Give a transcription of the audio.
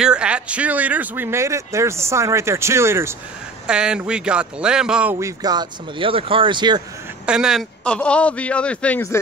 Here at Cheerleaders, we made it. There's the sign right there, Cheerleaders. And we got the Lambo, we've got some of the other cars here. And then of all the other things that